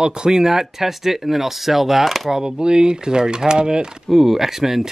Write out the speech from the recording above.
I'll clean that, test it, and then I'll sell that probably because I already have it. Ooh, X-Men.